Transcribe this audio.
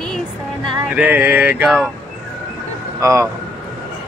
Regaon. Oh.